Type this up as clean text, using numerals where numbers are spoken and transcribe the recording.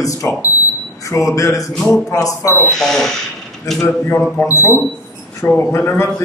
Stop. So there is no transfer of power. This is beyond control. So whenever